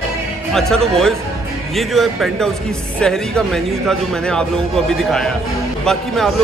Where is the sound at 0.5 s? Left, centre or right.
Centre.